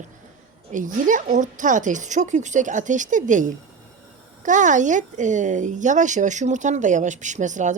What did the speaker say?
Yine orta ateşte, çok yüksek ateşte değil. Gayet yavaş yavaş, yumurtanın da yavaş pişmesi lazım.